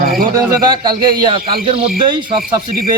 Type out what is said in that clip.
No tension থাক, কালকের মধ্যেই সব সাবসিডি পেয়ে।